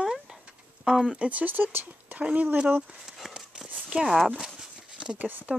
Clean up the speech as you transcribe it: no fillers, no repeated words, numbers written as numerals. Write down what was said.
It's just a tiny little scab, like a